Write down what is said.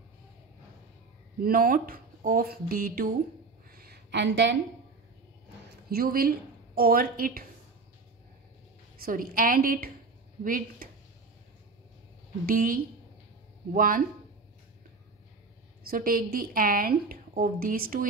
not of D2, and then you will OR it, sorry, AND it with D1. So take the AND of these two.